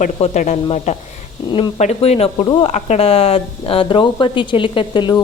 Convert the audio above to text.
పడిపోతాడనమాట. పడిపోయినప్పుడు అక్కడ ద్రౌపది చెలికత్తెలు.